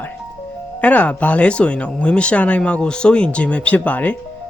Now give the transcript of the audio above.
အဲ့ဒါဘာလဲဆိုရင်တော့ငွေမရှာနိုင်မှာကိုစိုးရိမ်ခြင်းပဲဖြစ်ပါတယ်။